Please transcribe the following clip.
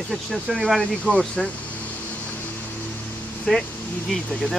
Esercitazioni varie di corsa, se gli dite che deve